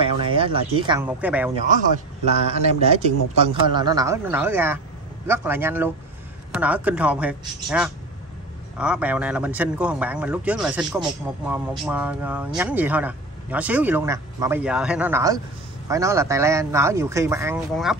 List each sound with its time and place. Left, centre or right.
0.0 s speech: centre
1.7 s speech: right; by 17.9 s centre